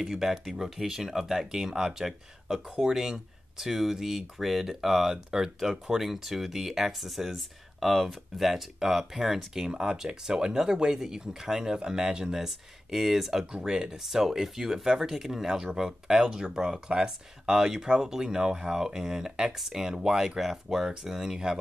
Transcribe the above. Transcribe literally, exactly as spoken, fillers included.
You back the rotation of that game object according to the grid, uh, or according to the axes of that uh, parent game object. So another way that you can kind of imagine this is a grid. So if you have ever taken an algebra, algebra class, uh, you probably know how an X and Y graph works, and then you have